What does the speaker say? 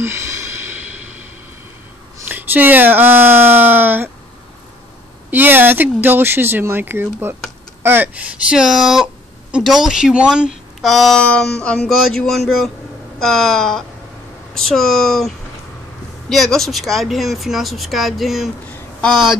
So yeah, I think Dolch is in my crew, but alright, so Dolch, you won. I'm glad you won, bro. So yeah, go subscribe to him if you're not subscribed to him.